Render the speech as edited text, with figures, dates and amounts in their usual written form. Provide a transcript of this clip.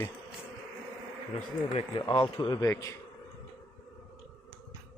Şurası da öbekli. Altı öbek.